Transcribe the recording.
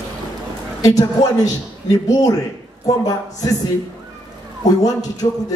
Itakuwa ni bure kwamba sisi we want to joke with the